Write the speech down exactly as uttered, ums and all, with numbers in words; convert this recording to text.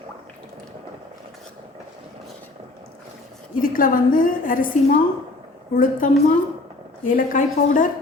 இதுக்குள்ள வந்து அரிசிமா, உளுத்தம்மா, ஏலக்காய் பவுடர்.